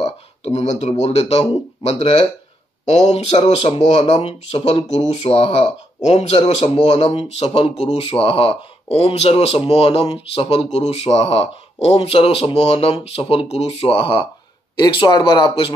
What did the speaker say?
तो मैं मंत्र बोल देता हूँ। मंत्र है ओम सर्व सम्मोहनम सफल कुरु स्वाहा, ओम सर्व सम्मोहनम सफल कुरु स्वाहा, ओम सर्व सम्मोहनम सफल कुरु स्वाहा, ओम सर्व सम्मोहनम सफल कुरु स्वाहा। 108 बार आपको इस